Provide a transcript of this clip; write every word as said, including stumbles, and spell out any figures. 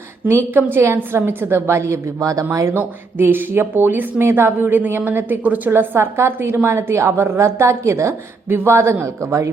നീക്കം ചെയ്യാൻ ശ്രമിച്ചത് വലിയ വിവാദമായിരുന്നു. ദേശീയ പോലീസ് മേധാവിയുടെ നിയമനത്തെക്കുറിച്ചുള്ള സർക്കാർ തീരുമാനത്തെ അവർ റദ്ദാക്കിയത് വിവാദങ്ങൾക്ക് വഴി.